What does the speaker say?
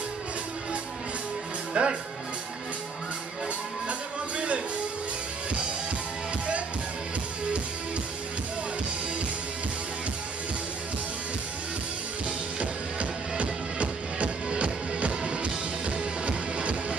Hey! How's everyone feeling? Good?